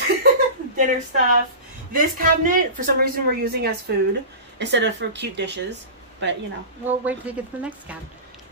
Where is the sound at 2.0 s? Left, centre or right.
Right.